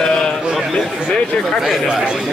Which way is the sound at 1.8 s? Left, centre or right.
Right.